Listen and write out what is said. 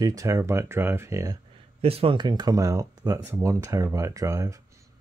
2 terabyte drive here. This one can come out, that's a 1 terabyte drive.